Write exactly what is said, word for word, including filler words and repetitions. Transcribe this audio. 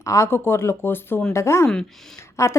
ఆకుకూరలు కోస్తూ ఉండగా అతను.